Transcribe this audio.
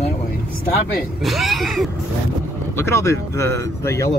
That way. Stop it. Look at all the yellow.